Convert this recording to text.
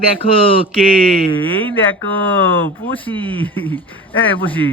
দেখো কে, এই দেখো পুষি। এই পুষি।